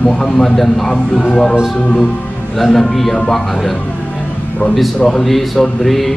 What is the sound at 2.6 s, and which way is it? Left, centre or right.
Speech, centre.